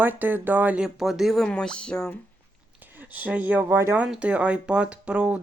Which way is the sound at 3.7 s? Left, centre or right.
Right.